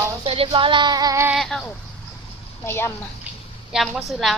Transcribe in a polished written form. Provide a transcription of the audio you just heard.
เสร็จเรียบร้อยแล้ว มายำมา ยำก็ซื้อแล้ว